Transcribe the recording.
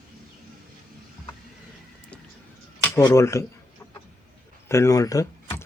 4 volt, 10 volt.